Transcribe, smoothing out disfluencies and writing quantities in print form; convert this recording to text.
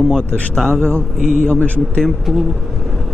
Moto estável e ao mesmo tempo.